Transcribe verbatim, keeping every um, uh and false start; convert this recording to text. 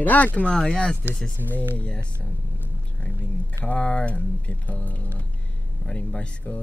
Akmal, yes, this is me. Yes, I'm driving a car and people riding bicycle.